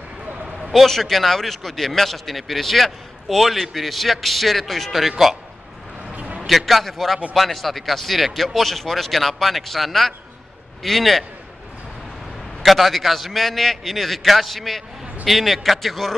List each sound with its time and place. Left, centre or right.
0.7 s a man's voice: centre
6.1 s a sound: right
6.4 s a man's voice: centre
12.6 s a man's voice: centre